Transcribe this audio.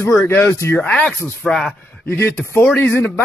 Where it goes to your axles fry. You get the 40s in the back.